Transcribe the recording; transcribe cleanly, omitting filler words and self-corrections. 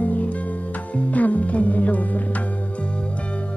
Tamten Luwr.